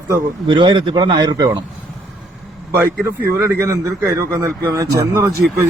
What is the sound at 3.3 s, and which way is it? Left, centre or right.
A man's voice, right.